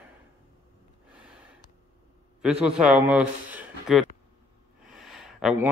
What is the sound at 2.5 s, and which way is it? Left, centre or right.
Speech, centre.